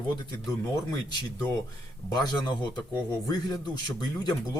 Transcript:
Приводити до норми чи до бажаного такого вигляду, щоб і людям було.